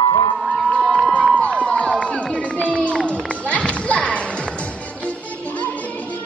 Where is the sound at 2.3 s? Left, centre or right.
Left.